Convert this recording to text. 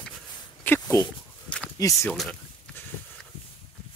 結構いいっすよね。